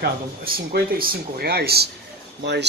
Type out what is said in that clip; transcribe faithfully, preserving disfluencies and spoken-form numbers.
É cinquenta e cinco reais, mas